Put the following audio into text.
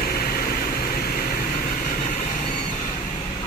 (no speech)